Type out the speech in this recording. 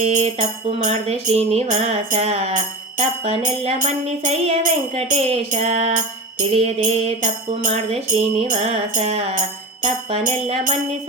ತಪ್ಪು ಮಾಡ್ದೆ ಶ್ರೀನಿವಾಸ, ತಪ್ಪನೆಲ್ಲ ಮನ್ನಿಸಯ್ಯ ವೆಂಕಟೇಶ. ತಿಳಿಯದೆ ತಪ್ಪು ಮಾಡ್ದೆ ಶ್ರೀನಿವಾಸ, ತಪ್ಪನೆಲ್ಲ ಮನ್ನಿಸ.